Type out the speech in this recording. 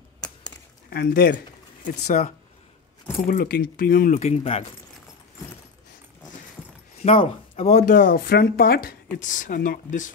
And there, it's a cool looking, premium looking bag. Now about the front part, it's not this.